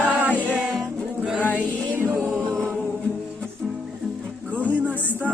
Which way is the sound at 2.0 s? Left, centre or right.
Right.